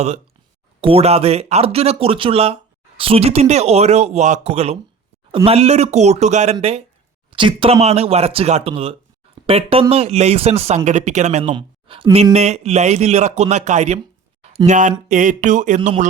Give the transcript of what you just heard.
കൂടാതെ അർജുനെക്കുറിച്ചുള്ള സുജിത്തിന്റെ ഓരോ വാക്കുകളും നല്ലൊരു കൂട്ടുകാരന്റെ ചിത്രമാണ് വരച്ചു കാട്ടുന്നത്. പെട്ടെന്ന് ലൈസൻസ് സംഘടിപ്പിക്കണമെന്നും നിന്നെ ലൈനിലിറക്കുന്ന കാര്യം ഞാൻ ഏറ്റു എന്നുമുള്ള.